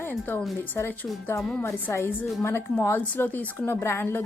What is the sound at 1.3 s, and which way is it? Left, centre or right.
Speech, left.